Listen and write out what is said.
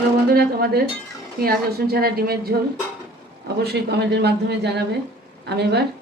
বন্ধুরা, তোমাদের পেঁয়াজ রসুন ছাড়া ডিমের ঝোল অবশ্যই কমেন্টের মাধ্যমে জানাবে। আমি এবার।